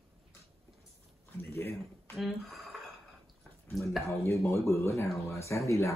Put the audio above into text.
Này dễ không? Ừ. Mình hầu như mỗi bữa nào sáng đi làm.